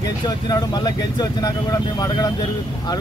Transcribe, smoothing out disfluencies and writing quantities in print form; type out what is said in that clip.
గెలిచి వచ్చినాడు. మళ్ళీ గెలిచి వచ్చినాక కూడా మేము అడగడం.